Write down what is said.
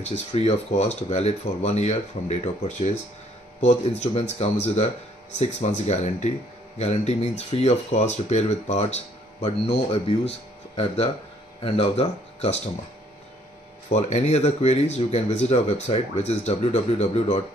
Which is free of cost, valid for 1 year from date of purchase. Both instruments comes with a 6 months guarantee. Guarantee means free of cost repair with parts, but no abuse at the end of the customer. For any other queries, you can visit our website, which is www.